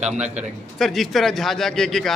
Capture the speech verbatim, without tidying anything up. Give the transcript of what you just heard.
कामना करेंगे। सर, जिस तरह झाझा के एक एक।